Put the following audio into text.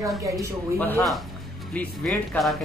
की ID show हुई और हाँ, प्लीज वेट करा।